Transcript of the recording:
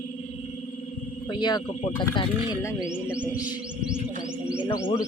கொய்யாவுக்கு போட்ட தண்ணி எல்லாம் வெளியில் போயிடுச்சு. இங்கெல்லாம் ஓடுது.